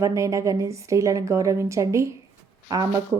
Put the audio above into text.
ఎవరినైనా కానీ స్త్రీలను గౌరవించండి. ఆమెకు.